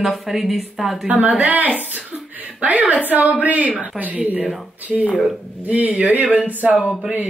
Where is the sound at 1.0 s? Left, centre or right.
Right.